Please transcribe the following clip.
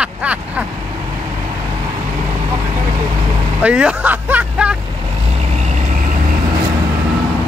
Iya.